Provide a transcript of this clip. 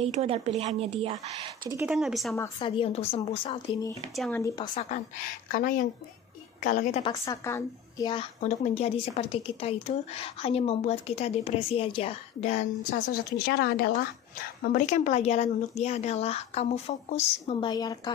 Itu adalah pilihannya dia. Jadi kita nggak bisa maksa dia untuk sembuh saat ini. Jangan dipaksakan. Karena yang kalau kita paksakan ya untuk menjadi seperti kita itu hanya membuat kita depresi aja. Dan salah satunya cara adalah memberikan pelajaran untuk dia adalah kamu fokus membayarkan.